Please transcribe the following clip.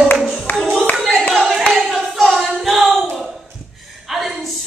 No, I didn't.